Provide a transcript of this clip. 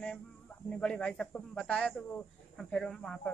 अपने बड़े भाई सबको बताया तो वो हम फिर वहाँ पर।